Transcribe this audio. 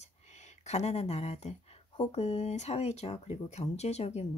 가난한 나라들 혹은 사회적 그리고 경제적인.